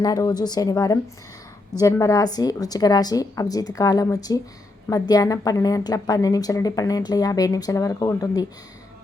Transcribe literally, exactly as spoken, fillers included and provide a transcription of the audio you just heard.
రోజు శనివారం. జన్మరాశి వృశ్చిక రాశి. అభిజిత్ కాలం వచ్చి మధ్యాహ్నం పన్నెండు గంటల పన్నెండు నిమిషాల నుండి పన్నెండు గంటల యాభై ఏడు నిమిషాల వరకు ఉంటుంది.